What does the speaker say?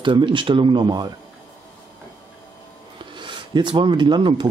Der Mittenstellung normal. Jetzt wollen wir die Landung